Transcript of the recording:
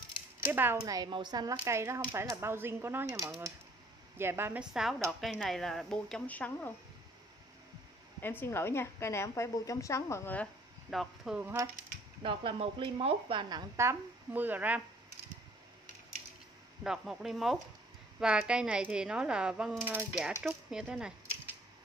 Cái bao này màu xanh lá cây đó không phải là bao zin của nó nha mọi người. Dài 3,6 m, đọt cây này là bu chống sắn luôn. Em xin lỗi nha, cây này không phải bu chống sắn mọi người ơi. Đọt thường thôi. Đọt là 1 ly mốt và nặng 80 g. Đọt 1 ly mốt. Và cây này thì nó là vân giả trúc như thế này.